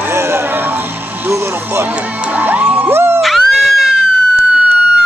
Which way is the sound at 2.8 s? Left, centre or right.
Right.